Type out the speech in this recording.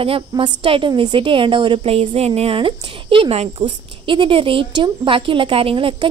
പറഞ്ഞാൽ മസ്റ്റായിട്ടും വിസിറ്റ് ചെയ്യേണ്ട ഒരു പ്ലേസ് തന്നെയാണ് ഈ മാങ്കൂസ്. ഇതിന്റെ റേറ്റും ബാക്കിയുള്ള കാര്യങ്ങളൊക്കെ.